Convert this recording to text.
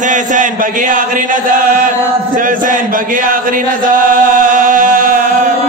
हुसैन बगी आखिरी नजर, हुसैन बगी आखिरी नजर।